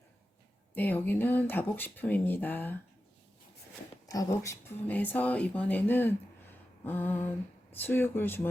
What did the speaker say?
네, 여기는 다복식품입니다. 다복식품에서 이번에는 수육을 주문.